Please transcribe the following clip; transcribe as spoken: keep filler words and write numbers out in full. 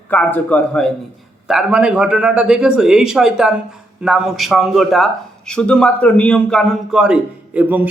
কার্যকর হয়নি। তার মানে ঘটনাটা দেখেছো, এই শয়তান নামক সঙ্গটা শুধুমাত্র নিয়ম কানুন করে এবং।